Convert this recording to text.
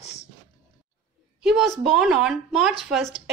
He was born on March 1st,